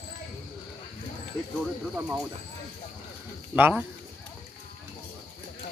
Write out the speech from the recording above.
ដល់ហើយ។